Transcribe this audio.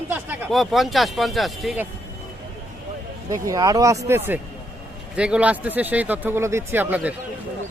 ও 50 50, ঠিক আছে। দেখি আরো আসতেছে, যেগুলো আসতেছে সেই তথ্যগুলো দিচ্ছি আপনাদের।